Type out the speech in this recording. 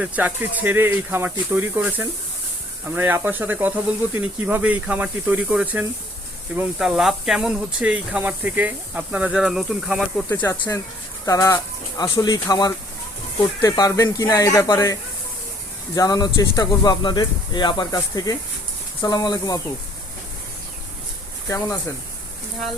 চাকরি ছেড়ে এই খামারটি তৈরি করেছেন। আমরা এই আপার সাথে কথা বলবো, তিনি কিভাবে এই খামারটি তৈরি করেছেন এবং তার লাভ কেমন হচ্ছে এই খামার থেকে। আপনারা যারা নতুন খামার করতে চাচ্ছেন তারা আসলেই খামার করতে পারবেন কিনা এই ব্যাপারে জানানোর চেষ্টা করব আপনাদের এই আপার কাছ থেকে। আসসালামু আলাইকুম আপু, কেমন আছেন? ভালো।